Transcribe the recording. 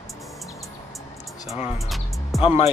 So I don't know. I might.